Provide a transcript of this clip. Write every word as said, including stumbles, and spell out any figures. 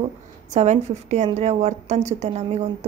Seven fifty ಅಂದರೆ worth ಅನಿಸುತ್ತೆ ನಮಗಂತೂ.